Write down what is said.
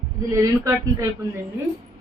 ఇది linen cotton type ఉందండి.